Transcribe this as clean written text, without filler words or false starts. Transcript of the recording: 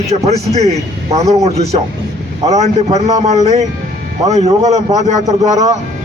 పరిస్థితి మనందరం కూడా చూసాం. అలాంటి పరిణామాలని మనం యువగళం పాదయాత్ర ద్వారా